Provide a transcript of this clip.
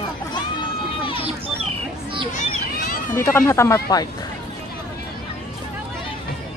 Nandito kami sa Tamar Park.